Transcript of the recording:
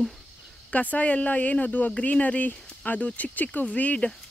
ಕಸ ಎಲ್ಲ ಏನದು ಗ್ರೀನರಿ, ಅದು ಚಿಕ್ಕ ಚಿಕ್ಕ ವೀಡ್.